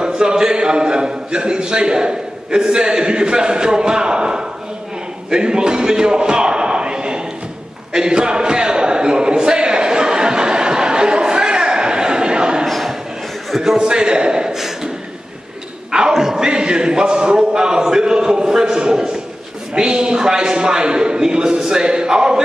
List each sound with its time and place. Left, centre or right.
0.0 s a man's voice: centre
5.3 s a sound: centre
12.6 s a sound: centre
13.6 s a man's voice: centre
13.8 s a man's voice: right
16.1 s a man's voice: centre